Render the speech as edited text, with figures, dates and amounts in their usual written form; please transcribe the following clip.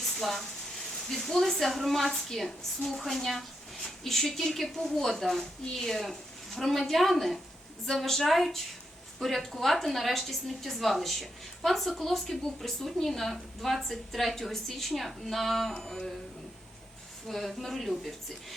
Числа відбулися громадські слухання, і що тільки погода і громадяни заважають впорядкувати нарешті сміттєзвалище. Пан Соколовський був присутній на 23 січня в Миролюбівці.